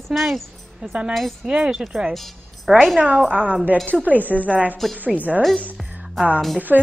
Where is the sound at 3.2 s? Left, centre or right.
Right.